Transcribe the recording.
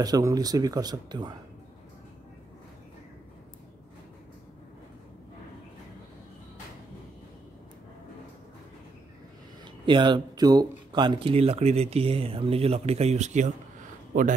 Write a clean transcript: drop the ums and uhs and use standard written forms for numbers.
ऐसे उंगली से भी कर सकते हो। या जो कान के लिए लकड़ी रहती है, हमने जो लकड़ी का यूज़ किया वो।